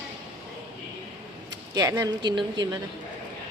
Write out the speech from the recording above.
แกะนั่นมันกินนุ่มกินมานะ